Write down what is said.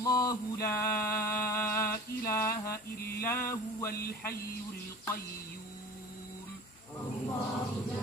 الله لا إله إلا هو الحي القيوم.